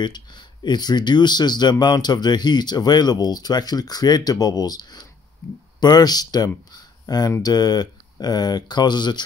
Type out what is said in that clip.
It reduces the amount of the heat available to actually create the bubbles, burst them, and causes a